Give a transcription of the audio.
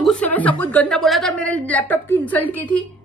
गुस्से में सब कुछ गंदा बोला था, मेरे लैपटॉप की इंसल्ट की थी।